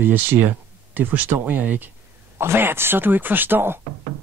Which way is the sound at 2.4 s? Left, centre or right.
Right.